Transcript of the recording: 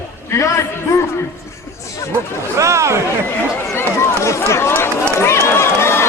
П'ять букв. Правильно!